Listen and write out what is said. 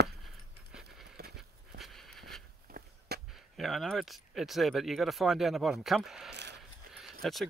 Yeah, I know it's there, but you got to find down the bottom. Come. That's a